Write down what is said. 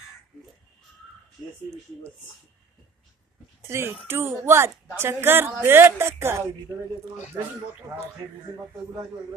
3 2 1 चक्कर दे टक्कर। ভিতরে যে তোমার মেশিনপত্রগুলো আছে।